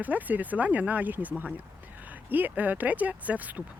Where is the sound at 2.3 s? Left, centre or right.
Right.